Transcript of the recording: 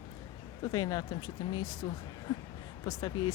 Tutaj przy tym miejscu postawili.